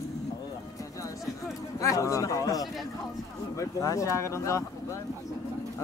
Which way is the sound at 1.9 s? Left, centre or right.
Left.